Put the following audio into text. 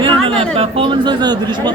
Performance Dileesh.